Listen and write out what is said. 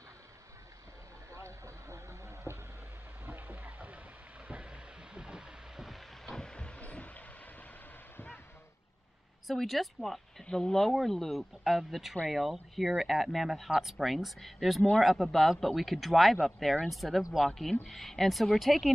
So we just walked the lower loop of the trail here at Mammoth Hot Springs. There's more up above, but we could drive up there instead of walking. And so we're taking